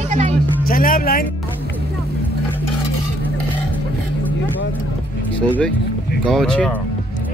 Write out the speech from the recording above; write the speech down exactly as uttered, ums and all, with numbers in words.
चले आप लाइन। सोच भाई कबाब अच्छी है।